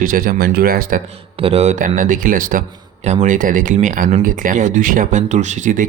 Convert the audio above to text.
ज्या मंजुळा असतात तर त्यांना देखील असतं, त्यामुळे त्या देखील मी आणून घेतल्या. या दिवशी आपण तुळशीची देखील.